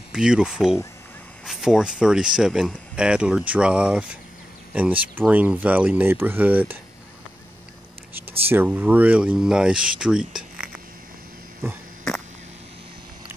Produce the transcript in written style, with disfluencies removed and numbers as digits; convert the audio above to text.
Beautiful 437 Adler Drive in the Spring Valley neighborhood. You can see a really nice street.